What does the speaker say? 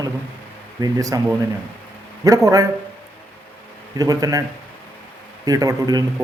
എന്നുള്ളതും വലിയ സംഭവം തന്നെയാണ്. ഇവിടെ കുറേ ഇതുപോലെ തന്നെ തീട്ടവട്ടുകുടികളുണ്ട്.